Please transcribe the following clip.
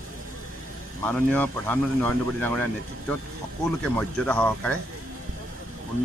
মাননীয় প্ৰধানমন্ত্ৰী নৰেন্দ্ৰ মোদী ডাঙৰীয়াৰ নেতৃত্বত সকলোকে মৰ্যাদা সহকাৰে।